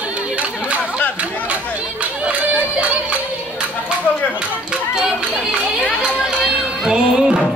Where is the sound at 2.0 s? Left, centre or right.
Right.